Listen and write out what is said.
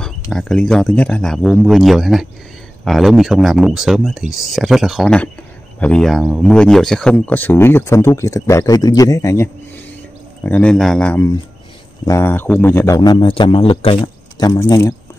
Cái lý do thứ nhất là vô mưa nhiều thế này, nếu mình không làm nụ sớm thì sẽ rất là khó làm, bởi vì mưa nhiều sẽ không có xử lý được phân thuốc thì để cây tự nhiên hết này nha. Cho nên là làm là khu mình đầu năm chăm nó lực cây lắm, chăm nó nhanh lắm.